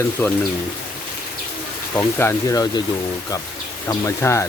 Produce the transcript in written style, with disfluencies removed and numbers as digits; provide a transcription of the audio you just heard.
เป็นส่วนหนึ่ง ของการที่เราจะอยู่กับธรรมชาติ